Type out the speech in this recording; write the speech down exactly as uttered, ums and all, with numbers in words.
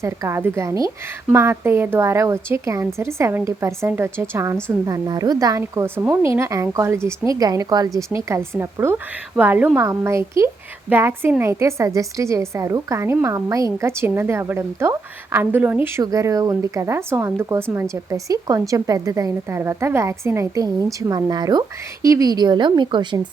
కాదు కానీ మా అత్తయ్య ద్వారా వచ్చే cancer seventy percent వచ్చే ఛాన్స్ ఉందన్నారు. దానికోసము నేను ఆంకాలజిస్ట్ని, గైనకాలజిస్ట్ని కలిసినప్పుడు వాళ్ళు మా అమ్మాయికి వ్యాక్సిన్ అయితే సజెస్ట్ చేశారు. కానీ మా అమ్మాయి ఇంకా చిన్నది అవ్వడంతో అందులోని షుగర్ ఉంది కదా, సో అందుకోసం అని చెప్పేసి కొంచెం పెద్దదైన తర్వాత వ్యాక్సిన్ అయితే వేయించమన్నారు. ఈ వీడియోలో మీ క్వశ్చన్స్.